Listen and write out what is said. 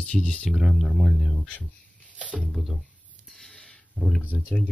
60 грамм нормальные, в общем. Не буду ролик затягивать.